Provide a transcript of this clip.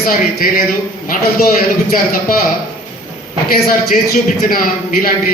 ఒకేసారి చేయలేదు, మాటలతో ఎలుగుచ్చారు తప్ప ఒకేసారి చేసి చూపించిన మీలాంటి.